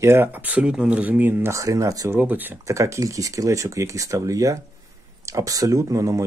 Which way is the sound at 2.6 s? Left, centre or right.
Right.